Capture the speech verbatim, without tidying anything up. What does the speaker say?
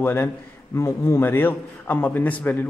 اولا مو مريض. اما بالنسبة.